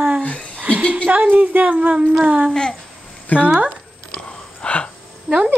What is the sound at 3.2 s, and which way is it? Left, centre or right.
Speech, left.